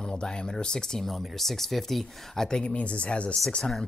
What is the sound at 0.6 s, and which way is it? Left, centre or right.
Speech, left.